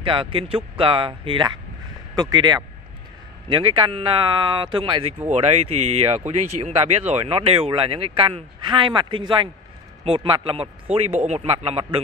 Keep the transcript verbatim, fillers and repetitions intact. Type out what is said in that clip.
Kiến trúc Hy Lạp cực kỳ đẹp. Những cái căn thương mại dịch vụ ở đây thì cô chú anh chị chúng ta biết rồi, nó đều là những cái căn hai mặt kinh doanh, một mặt là một phố đi bộ, một mặt là mặt đường.